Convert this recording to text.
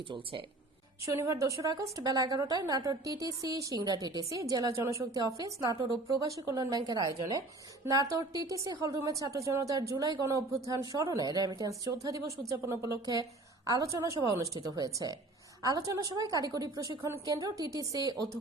চলছে। শনিবার 2 আগস্ট বেলা 11টায় Natore TTC, Singra TTC, জেলা জনশক্তি অফিস, নাটোর ও প্রবাসী কল্যাণ ব্যাংকের আয়োজনে নাটোর টিটিসি হলরুমে ছাত্র জনতার জুলাই গণ অভ্যুত্থান স্মরণে রেমিটেন্স যোদ্ধা দিবস উদযাপন উপলক্ষে আলোচনা সভা অনুষ্ঠিত হয়েছে। আলোচনা সভায় কারিগরি প্রশিক্ষণ কেন্দ্র টিটিসি।